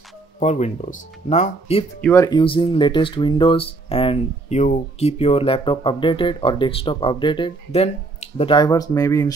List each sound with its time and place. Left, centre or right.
0.4 s speech: left
2.0 s speech: centre